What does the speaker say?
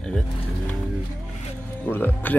Evet. Burada krem.